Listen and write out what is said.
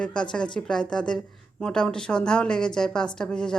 কাছাকাছি প্রায়, তাদের মোটামুটি সন্ধ্যাও লেগে যায়, 5টা বেজে।